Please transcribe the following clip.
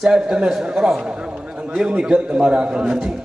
સાહેબ, તમે છોકરા હો અને દેવની ગત તમારા આગળ નથી.